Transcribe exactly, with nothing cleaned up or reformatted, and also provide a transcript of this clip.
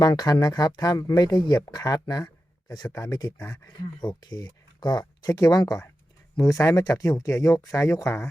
บางคันนะครับ ถ้าไม่ได้เหยียบคลัตช์นะ จะสตาร์ทไม่ติดนะ ค่ะ โอเค ก็เช็คเกียร์ว่างก่อน มือซ้ายมาจับที่หัวเกียร์โยกซ้ายโยกขวา